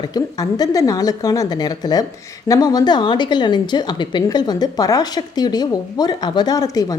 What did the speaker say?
வரைக்கும் அந்தந்த நாளுக்கான அந்த நேரத்தில் நம்ம வந்து ஆடைகள் அணிஞ்சு அப்படி பெண்கள் வந்து பராசக்தியுடைய ஒவ்வொரு அவதாரத்தை வந்து.